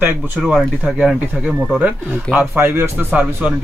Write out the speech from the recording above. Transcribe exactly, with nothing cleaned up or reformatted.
এক বছরের ওয়ারেন্টি থাকে, গ্যারান্টি থাকে মোটরের, আর ফাইভ ইয়ার্স এর সার্ভিস ওয়ারেন্টি।